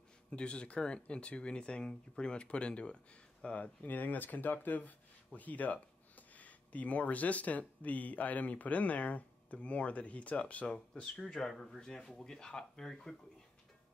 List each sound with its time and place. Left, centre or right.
0.3 s speech: left
3.8 s speech: left
11.0 s speech: centre